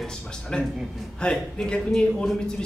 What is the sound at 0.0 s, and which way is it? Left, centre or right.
Speech, centre.